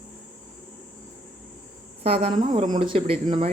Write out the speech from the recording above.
சாதாரணமாக ஒரு முடிச்சு இப்படி இந்த மாதிரி.